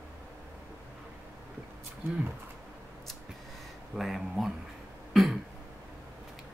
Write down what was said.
Lemon.